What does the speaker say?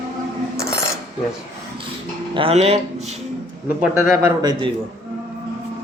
এখানে লোপারটা আবার উঠাই দিব।